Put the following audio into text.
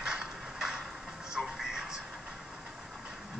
So be it.